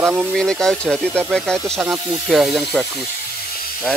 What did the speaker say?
Cara memilih kayu jati TPK itu sangat mudah yang bagus. Nah,